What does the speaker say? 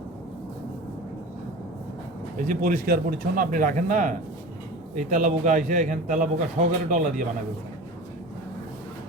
এই যে পরিষ্কার পরিচ্ছন্ন আপনি রাখেন না, এই তেলাপোকা এসে এখানে তেলাপোকা সহকারে ডলা দিয়ে বানাবে।